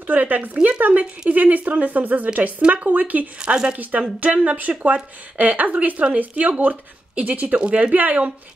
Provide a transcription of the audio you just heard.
Które tak zgniatamy i z jednej strony są zazwyczaj smakołyki albo jakiś tam dżem na przykład, a z drugiej strony jest jogurt i dzieci to uwielbiają.